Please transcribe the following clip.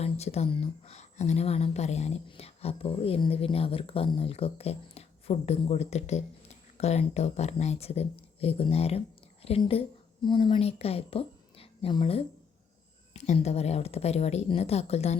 കാണിച്ചു തന്നു, അങ്ങനെ വേണം പറയാൻ. അപ്പോൾ ഇന്ന് പിന്നെ അവർക്ക് വന്നവർക്കൊക്കെ ഫുഡും കൊടുത്തിട്ട് കേട്ടോ പറഞ്ഞയച്ചത്. വൈകുന്നേരം 2-3 മണിയൊക്കെ ആയപ്പോൾ നമ്മൾ എന്താ പറയുക, അവിടുത്തെ പരിപാടി ഇന്ന് താക്കോൽദാനം.